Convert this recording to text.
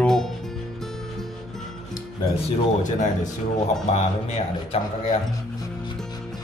Để siro ở trên này để siro học bà với mẹ để chăm các em.